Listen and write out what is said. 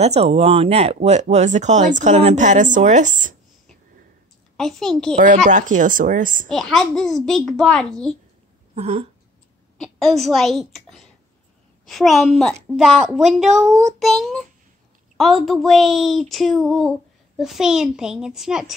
That's a long neck. What was it called? Like it's called an Apatosaurus? I think it or a Brachiosaurus. It had this big body. Uh-huh. It was like from that window thing all the way to the fan thing. It's not